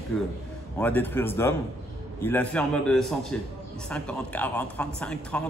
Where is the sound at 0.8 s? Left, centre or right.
Centre.